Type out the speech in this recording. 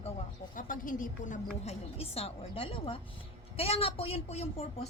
Gawa ko kapag hindi po nabuhay yung isa or dalawa. Kaya nga po yun po yung purpose.